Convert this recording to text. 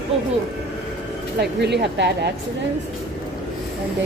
People who like really have bad accidents and they